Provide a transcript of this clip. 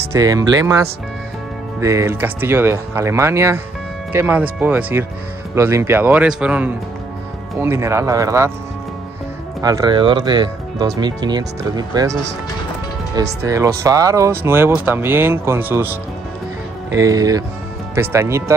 Emblemas del castillo de Alemania. ¿Qué más les puedo decir? Los limpiadores fueron un dineral, la verdad. Alrededor de 2,500, 3,000 pesos. Los faros nuevos también con sus pestañitas.